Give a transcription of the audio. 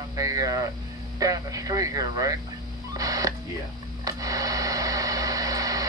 Down the street here, right? Yeah.